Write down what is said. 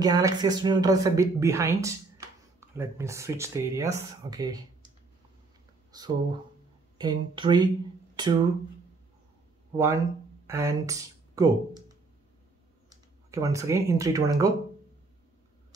Galaxy S20 Ultra is a bit behind. Let me switch the areas. Okay, so in 3, 2, 1 and go. Okay, once again in 3, 2, 1 and go.